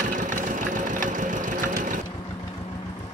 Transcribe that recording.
(no speech)